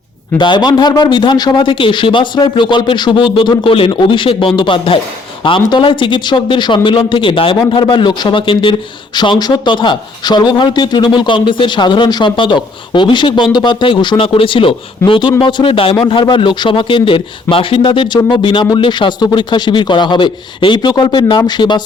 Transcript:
Diamond Harbour বিধানসভা থেকে সেবাশ্রয় প্রকল্পের শুভ উদ্বোধন করলেন অভিষেক বন্দ্যোপাধ্যায়। আমতলায় চিকিৎসকদের সম্মেলন থেকে ডায়মন্ড হারবার লোকসভা কেন্দ্রের সংসদ তথা সর্বভারতীয় তৃণমূল কংগ্রেসের সাধারণ সম্পাদক অভিষেক বন্দ্যোপাধ্যায় ঘোষণা করেছিল, নতুন বছরে ডায়মন্ড হারবার লোকসভা কেন্দ্রের বাসিন্দাদের জন্য বিনামূল্যে স্বাস্থ্য পরীক্ষা শিবির করা হবে। এই প্রকল্পের নাম সেবা।